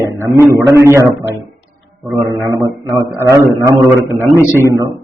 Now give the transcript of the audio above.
நம்மீது உடனடியாக பாயும். ஒருவர் நமக்கு, அதாவது நாம் ஒருவருக்கு நன்மை செய்கின்றோம்.